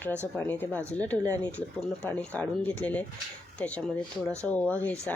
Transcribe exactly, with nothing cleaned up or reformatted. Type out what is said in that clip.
मटराचं पाणी ते बाजूला ठेवलं आहे आणि इथलं पूर्ण पाणी काढून घेतलेलं आहे. त्याच्यामध्ये थोडासा ओवा घ्यायचा.